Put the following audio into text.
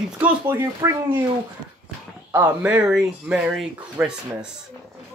It's Ghostboy here, bringing you a Merry, Merry Christmas.